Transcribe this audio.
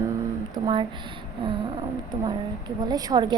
তোমার তোমার কি বলে স্বর্গে।